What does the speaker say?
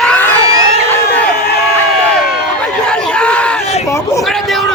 బాబు.